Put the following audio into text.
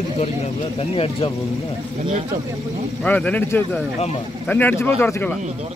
தொடக்கிறாப்புல தண்ணி அடித்தா போதுங்களா? தண்ணி அடிச்சா போதும். தண்ணி அடிச்சு. ஆமாம், தண்ணி அடிச்சு போது தொடச்சிக்கலாம்.